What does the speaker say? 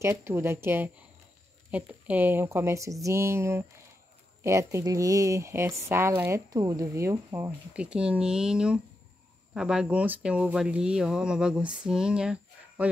É tudo. Aqui é um comérciozinho, é ateliê, é sala, é tudo, viu? Ó, pequenininho, uma bagunça, tem um ovo ali, ó, uma baguncinha. Olha.